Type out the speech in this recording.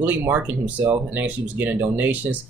Really marketing himself and actually was getting donations.